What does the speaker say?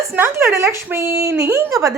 நாங்களோட லக்ஷ்மி. நீங்கள்.